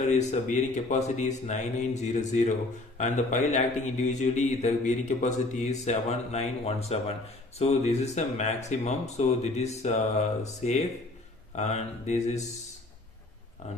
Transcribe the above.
Is a bearing capacity is 9900, and the pile acting individually, the bearing capacity is 7917. So this is the maximum. So this is safe, and this is.